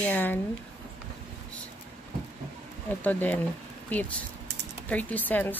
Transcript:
Ayan. Ito din. Peach. 30 cents.